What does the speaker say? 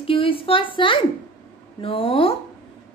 Q is for sun? No.